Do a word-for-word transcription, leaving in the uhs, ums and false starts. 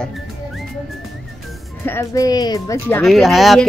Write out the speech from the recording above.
अबे बस यहाँ पे ना ये।